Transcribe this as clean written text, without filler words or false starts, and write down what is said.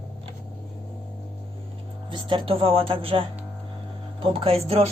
Wystartowała, także pompka jest droższa.